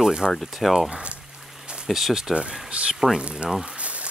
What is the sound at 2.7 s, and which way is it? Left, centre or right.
Speech, right.